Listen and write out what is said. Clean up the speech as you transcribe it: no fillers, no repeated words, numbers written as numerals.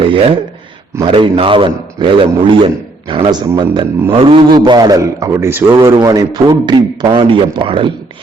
மறை நாவன் வேத மொழியன் ஞானசம்பந்தன் மருவு பாடல், அவருடைய சிவபெருமானை போற்றி பாடிய பாடல்.